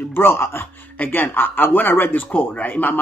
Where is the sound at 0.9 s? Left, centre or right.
Left.